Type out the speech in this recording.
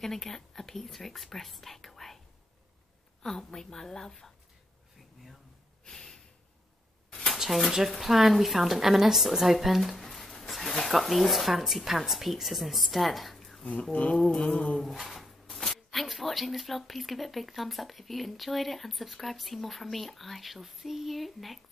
Gonna get a Pizza Express takeaway, aren't we, my love? I think we are. Change of plan, we found an M&S that was open. So we've got these fancy pants pizzas instead. Ooh. Thanks for watching this vlog. Please give it a big thumbs up if you enjoyed it and subscribe to see more from me. I shall see you next